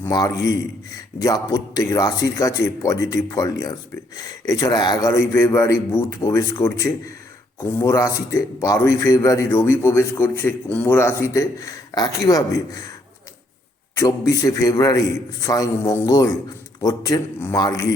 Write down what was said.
মার্গী, যা প্রত্যেক রাশির কাছে পজিটিভ ফল নিয়ে আসবে। এছাড়া 11ই ফেব্রুয়ারি বুধ প্রবেশ করছে কুম্ভ রাশিতে, 12ই ফেব্রুয়ারি রবি প্রবেশ করছে কুম্ভ রাশিতে। একইভাবে 24শে ফেব্রুয়ারি স্বয়ং মঙ্গল হচ্ছেন মার্গী।